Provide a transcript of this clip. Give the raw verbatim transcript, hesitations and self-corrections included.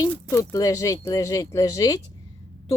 Тут лежить, лежить, лежить.